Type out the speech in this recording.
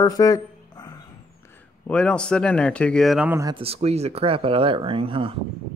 Perfect. Well, it don't sit in there too good. I'm going to have to squeeze the crap out of that ring, huh?